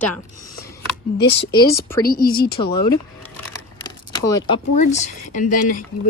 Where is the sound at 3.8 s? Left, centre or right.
Centre.